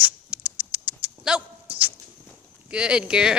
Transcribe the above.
Nope. Good girl.